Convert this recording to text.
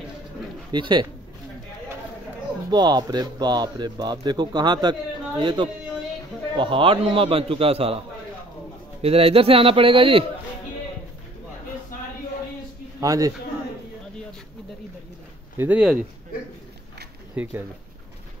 पीछे। बाप रे बाप रे बाप, देखो कहाँ तक, ये तो पहाड़ नुमा बन चुका है सारा। इधर इधर से आना पड़ेगा जी। हाँ जी, इधर ही है जी, ठीक है जी।